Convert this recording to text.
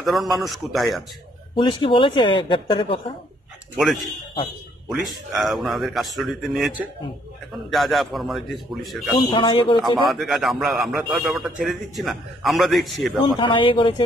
সাধারণ মানুষ কোথায় আছে? পুলিশ কি বলেছে গ্রেপ্তারের কথা? বলেছে। আচ্ছা। পুলিশ ওনাদের কাস্টডিতে নিয়েছে। এখন যা যা ফর্মালিটিস পুলিশের কাছে, কোন থানায় ইয়ে করেছে? আমাদের কাছে আমরা তো আর ব্যাপারটা ছেড়ে দিচ্ছি না, আমরা দেখছি এই ব্যাপারটা। কোন থানায় ইয়ে করেছে?